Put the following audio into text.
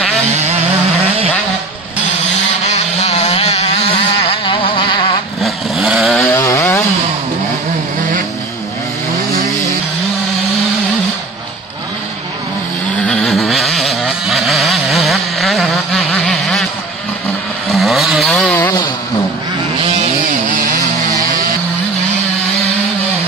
(no speech)